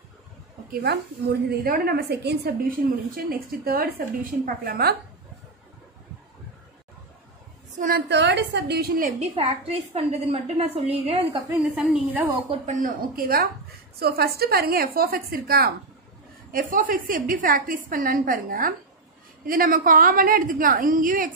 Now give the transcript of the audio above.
ஓகேவா? முடிஞ்சது. இதோட நம்ம செகண்ட் சப்டிவிஷன் முடிஞ்சு next third subdivision பார்க்கலாமா? ஸோ நான் தேர்டு சப்டிவிஷனில் எப்படி ஃபேக்டரைஸ் பண்ணுறதுன்னு மட்டும் நான் சொல்லிடுறேன். அதுக்கப்புறம் இந்த சம் நீங்கள் தான் ஒர்க் அவுட் பண்ணணும். ஓகேவா? ஸோ ஃபஸ்ட்டு பாருங்கள், F of X இருக்கா? F of X எப்படி ஃபேக்டரைஸ் பண்ணலான்னு பாருங்கள். இது நம்ம காமனாக எடுத்துக்கலாம். இங்கேயும் எக்ஸ்.